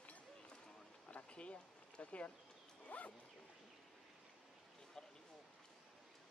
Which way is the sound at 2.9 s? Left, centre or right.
Left.